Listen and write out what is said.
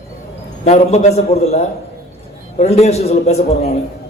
நான் ரொம்ப பேச போகிறதில்ல, ரெண்டே விஷயம் சொல்ல பேச போகிறேன் நான்.